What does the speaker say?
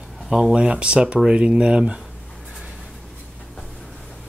A lamp separating them.